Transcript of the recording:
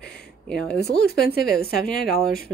You know, it was a little expensive. It was $79 for